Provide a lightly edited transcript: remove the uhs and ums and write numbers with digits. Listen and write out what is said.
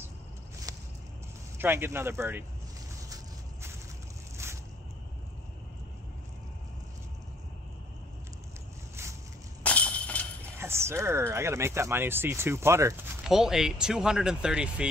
Try and get another birdie. Yes, sir. I got to make that my new C2 putter. Hole 8, 230 feet.